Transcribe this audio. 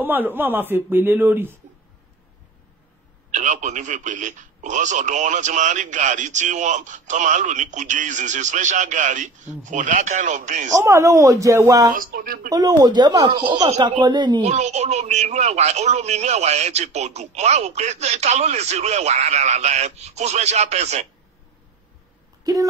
Ó máa fi pèlè lórí. Ìyá kò ní fi pèlè because ọ̀dọ̀ wọn náà ti máa ń rí gàrí tí wọ́n tó máa ń lò ní Kuje is a special gàrí for that kind of beans. Ó mà lóun ò jẹ wa, ó lóun ò jẹ́, ó mà kakọ lé ní. Olómi inú ẹ̀wà yẹn ti pọ̀ jù. Mo á wò pé ta ló lè ṣerú ẹ̀wà rádaràda yẹn fún special person. Kí ni?